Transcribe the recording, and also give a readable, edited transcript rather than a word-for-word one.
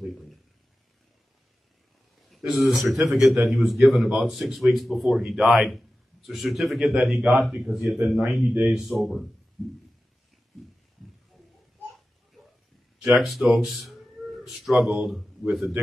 This is a certificate that he was given about 6 weeks before he died. It's a certificate that he got because he had been 90 days sober. Jack Stokes struggled with addiction.